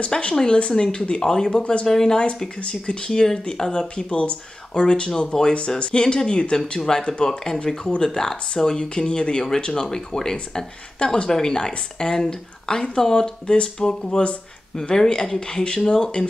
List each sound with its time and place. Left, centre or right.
0.1 s a woman's voice: left
1.2 s a woman's voice: centre
1.6 s speech: left
1.9 s speech: centre
2.7 s a woman's voice: left
6.8 s a woman's voice: left
8.0 s speech: centre
8.7 s a woman's voice: left
9.8 s a woman's voice: centre
15.6 s speech: left